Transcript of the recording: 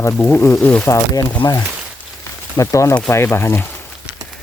บูเออเออฝ่าวเลียนเข้ามา มาตอนออกไปบ่าเนี่ย